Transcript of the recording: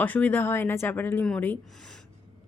অসুবিধা হয় না চাঁপাডালি মোড়েই।